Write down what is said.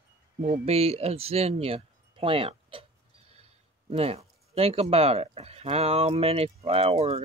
Will be a zinnia plant. Now, think about it. How many flowers?